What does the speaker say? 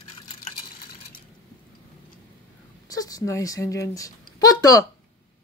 Such nice engines. What the?